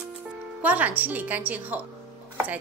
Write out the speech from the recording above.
瓜瓤清理干净后，再。